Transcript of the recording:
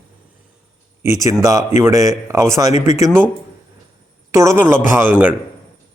ഈ ചിന്ത ഇവിടെ അവസാനിപ്പിക്കുന്നു. തുടർന്നുള്ള ഭാഗങ്ങൾ.